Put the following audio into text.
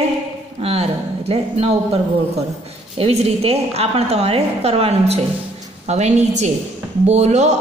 R, એટલે 9 ઉપર ગોળ કરો. એવી જ રીતે આ પણ તમારે કરવાનું છે. હવે નીચે બોલો.